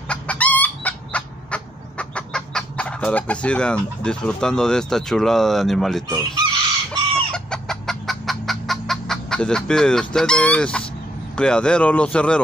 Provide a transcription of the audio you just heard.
Para que sigan disfrutando de esta chulada de animalitos. Se despide de ustedes, Criadero Los Herreros.